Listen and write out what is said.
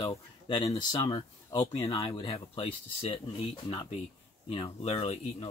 So that in the summer, Opie and I would have a place to sit and eat and not be, you know, literally eating.